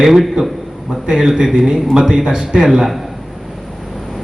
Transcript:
ದಯವಿಟ್ಟು ಮತ್ತೆ ಹೇಳ್ತಿದ್ದೀನಿ, ಮತ್ತೆ ಇದಷ್ಟೇ ಅಲ್ಲ.